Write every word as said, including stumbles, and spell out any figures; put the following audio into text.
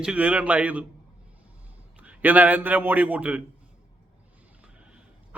കയറുണ്ടായത് ഈ നരേന്ദ്രമോദി കൂട്ടർ.